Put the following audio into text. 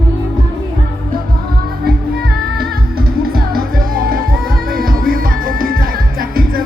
ไปฮักก็บ่เป็นหยัง ผู้สาวเจอหมดแล้วหมดรักไปหาวิบากคงมีใจจากนี้จะ